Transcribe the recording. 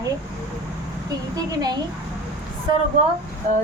आहे की इथे की नाही सर्व.